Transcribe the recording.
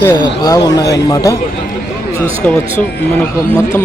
బాగున్నాయి అన్నమాట. చూసుకోవచ్చు మనకు మొత్తం.